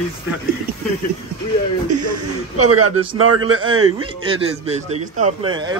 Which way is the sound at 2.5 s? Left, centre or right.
Right.